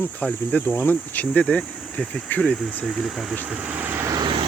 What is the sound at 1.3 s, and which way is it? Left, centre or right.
Speech, centre.